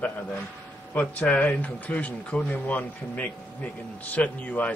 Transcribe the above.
Better then. But in conclusion, Codename One can make making certain UIs.